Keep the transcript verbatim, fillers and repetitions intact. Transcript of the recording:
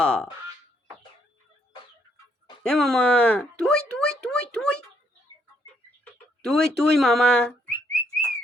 এ মামা, তুই তুই তুই তুই তুই তুই মামা।